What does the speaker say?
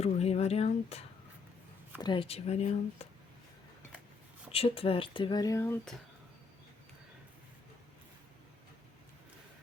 Другий варіант, третій варіант, четвертий варіант.